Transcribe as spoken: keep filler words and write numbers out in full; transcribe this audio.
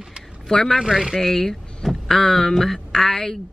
For my birthday, um, I